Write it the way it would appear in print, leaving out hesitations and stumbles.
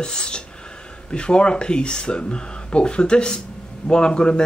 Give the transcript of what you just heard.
Before I piece them. But for this one I'm going to